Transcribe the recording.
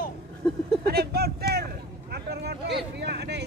Ada boter. Motor-motor, dia ada.